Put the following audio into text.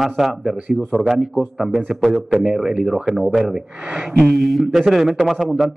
De residuos orgánicos también se puede obtener el hidrógeno verde. Y es el elemento más abundante.